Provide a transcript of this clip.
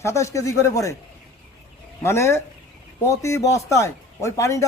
27 KG করে পড়ে, মানে প্রতি বস্তায় ওই পানিটা।